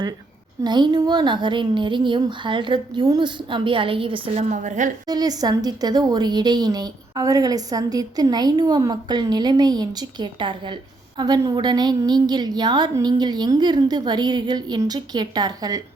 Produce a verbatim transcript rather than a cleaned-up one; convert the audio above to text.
Nineveh நகரை நெருங்கியதும் ஹள்ரத் யூனுஸ் நபி அலைஹி வஸல்லம் அவர்கள் முதலில் சந்தித்தது ஒரு இடையனை. அவர்களை சந்தித்து நைனவா மக்களின் நிலைமை என்று கேட்டார்கள். அவன் உடனே நீங்கள் யார், நீங்கள் எங்கிருந்து வருகிறீர்கள் என்று கேட்டார்கள்.